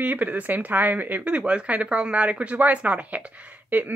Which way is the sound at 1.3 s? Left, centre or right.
Right.